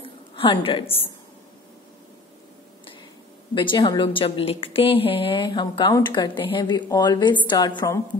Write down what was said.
Hundreds. बच्चे, हम लोग जब लिखते हैं, हम काउंट करते हैं, we always start from